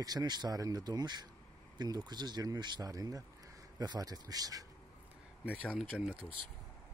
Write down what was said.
83 tarihinde doğmuş, 1923 tarihinde vefat etmiştir. Mekanı cennet olsun.